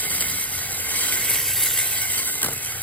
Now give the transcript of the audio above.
(no speech)